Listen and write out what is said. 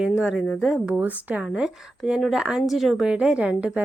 എന്ന് പറയുന്നത് ബൂസ്റ്റാണ്. അപ്പോൾ ഞാനിവിടെ 5 രൂപയുടെ 2.